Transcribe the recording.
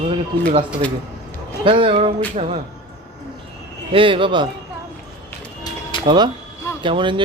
থেকে তুললো রাস্তা থেকে। হ্যাঁ, ওরকম করিস না। হ্যাঁ, এ বাবা, বাবা কেমন এনজয়।